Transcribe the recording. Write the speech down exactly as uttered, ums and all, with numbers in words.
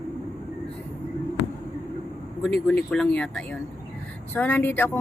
Guni-guni ko lang yata yon. So, nandito ako.